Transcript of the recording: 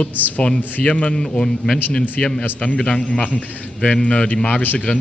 Von Firmen und Menschen in Firmen erst dann Gedanken machen, wenn die magische Grenze